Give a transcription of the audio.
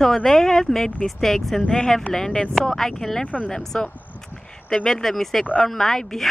So they have made mistakes and they have learned, and so I can learn from them. So they made the mistake on my behalf.